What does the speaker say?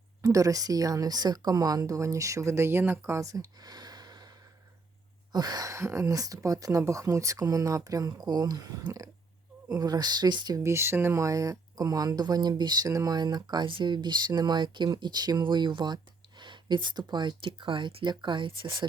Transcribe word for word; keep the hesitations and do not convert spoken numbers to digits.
До росіян і все командування, що видає накази ох, наступати на Бахмутському напрямку. У рашистів більше немає командування, більше немає наказів, більше немає ким і чим воювати. Відступають, тікають, лякаються.